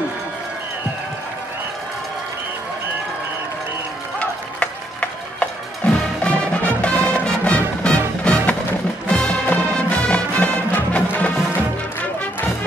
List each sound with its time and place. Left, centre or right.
4.2 s music: centre